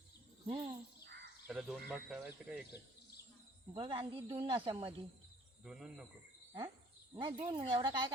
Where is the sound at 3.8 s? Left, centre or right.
Right.